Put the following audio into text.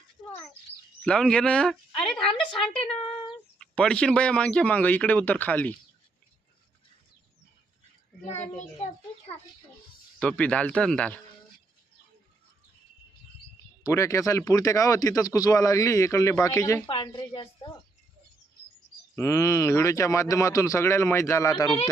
लावून घे ना. अरे थांब ना, सांगते ना. पडशील बया मागच्या मांग, इकडे उतर खाली. टोपी घालतं ना, घाल. पुऱ्या केसाला पुरते का हो? तिथंच कुचवा लागली इकडले बाकीचे. पांढरे जास्त. व्हिडिओच्या माध्यमातून सगळ्याला माहीत झाला आता रूप.